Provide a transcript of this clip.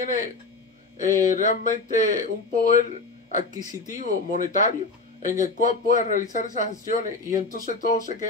Tiene realmente un poder adquisitivo monetario en el cual pueda realizar esas acciones y entonces todo se queda.